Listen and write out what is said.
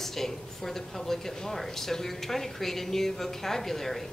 For the public at large. So we're trying to create a new vocabulary.